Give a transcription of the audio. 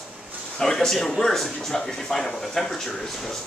Now it gets even worse if you find out what the temperature is, because